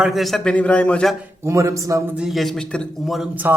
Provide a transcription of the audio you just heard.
Arkadaşlar, ben İbrahim Hoca. Umarım sınavınız iyi geçmiştir. Umarım